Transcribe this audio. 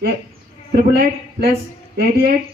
888 plus 88.